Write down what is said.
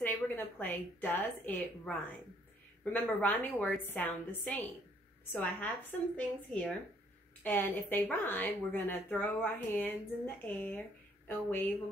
Today we're going to play Does It Rhyme? Remember, rhyming words sound the same. So I have some things here, and if they rhyme, we're going to throw our hands in the air and wave them.